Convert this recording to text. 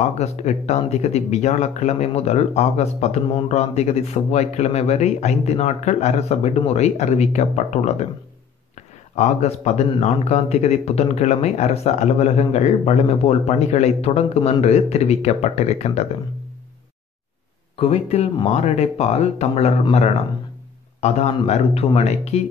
August 8ஆம் திகதி வியாழக்கிழமை முதல் ஆகஸ்ட் 13ஆம் திகதி செவ்வாய்க்கிழமை வரை 5 நாட்கள் அரச விடுமுறை அறிவிக்கப்பட்டுள்ளது. ஆகஸ்ட் 14ஆம் திகதி புதன்கிழமை அரச அலுவலகங்கள் வழமை போல் பணிகளை தொடங்கும் என்று தெரிவிக்கப்பட்டிருக்கின்றது. குவைத்தில் மாரடைப்பால் தமிழர் மரணம். அதான் மருத்துவமனைக்கு.